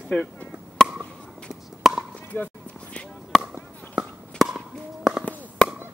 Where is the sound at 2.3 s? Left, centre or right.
Left.